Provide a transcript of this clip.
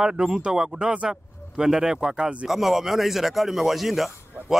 Bado mto wa kudoza, tuendelee kwa kazi. Kama wameona hii serikali imewashinda.